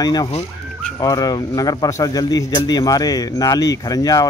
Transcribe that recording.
ना हो और नगर परिषद जल्दी से जल्दी हमारे नाली खरंजा।